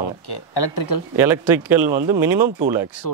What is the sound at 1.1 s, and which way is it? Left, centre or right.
Speech, centre.